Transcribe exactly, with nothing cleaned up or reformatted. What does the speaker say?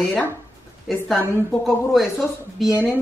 Están un poco gruesos, vienen.